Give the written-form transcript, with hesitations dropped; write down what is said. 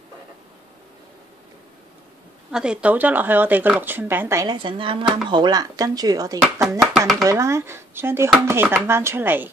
我哋倒咗落去我哋個6寸餅底呢，就啱啱好啦。跟住我哋燉一燉佢啦，將啲空氣燉翻出嚟。